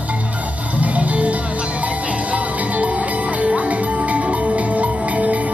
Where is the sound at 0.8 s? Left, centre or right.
Right.